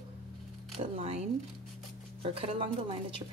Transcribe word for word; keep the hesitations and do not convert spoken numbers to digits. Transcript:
The line, or cut along the line that you're